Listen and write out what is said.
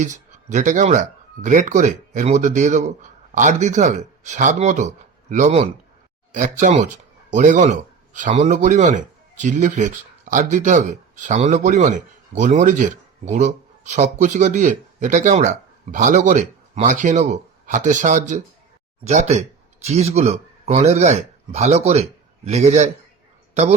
যেটাকে আমরা গ্রেট করে এর মধ্যে দিয়ে দেবো। আর দিতে হবে স্বাদ মতো লবণ, 1 চামচ ওরেগানো, সামান্য পরিমাণে চিলি ফ্লেক্স, আর দিতে হবে সামান্য পরিমাণে গোলমরিচের গুঁড়ো। সব কিছুকে দিয়ে এটাকে আমরা ভালো করে মাখিয়ে নেব হাতের সাহায্যে, যাতে চিজগুলো কর্নের গায়ে ভালো করে লেগে যায়। তা।